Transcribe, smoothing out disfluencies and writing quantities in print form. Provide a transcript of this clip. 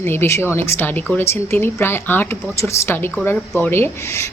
এই বিষয়ে অনেক স্টাডি করেছেন তিনি। প্রায় 8 বছর স্টাডি করার পরে।